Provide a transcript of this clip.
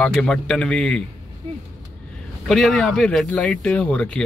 आके मटन भी। पर यार यहाँ पे रेड लाइट हो रखी है।